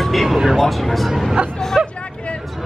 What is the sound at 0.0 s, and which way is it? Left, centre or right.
Vehicle, centre.